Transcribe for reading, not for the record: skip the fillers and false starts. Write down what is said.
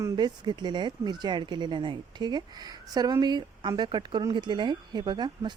आंबेच घेतलेले आहेत, मिरच्या ॲड केलेल्या नाही. ठीक आहे, सर्व मी आंबे कट करून घेतलेले आहे. हे बघा, मस्त.